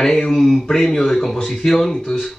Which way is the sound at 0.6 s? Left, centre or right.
Centre.